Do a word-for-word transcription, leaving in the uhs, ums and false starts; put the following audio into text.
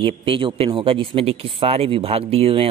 ये page open होगा जिसमें देखिए सारे विभाग दिए हुए हैं।